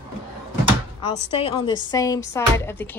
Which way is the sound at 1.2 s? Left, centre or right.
Centre.